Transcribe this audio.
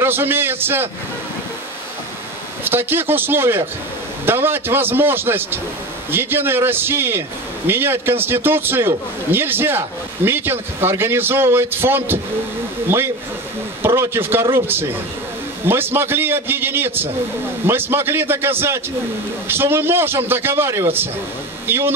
Разумеется, в таких условиях давать возможность Единой России менять Конституцию нельзя. Митинг организовывает фонд «Мы против коррупции». Мы смогли объединиться, мы смогли доказать, что мы можем договариваться. И у